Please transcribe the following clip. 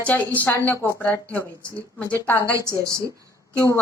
ईशान्य कोपऱ्यात ठेवायची, म्हणजे टांगायची अशी, किंवा.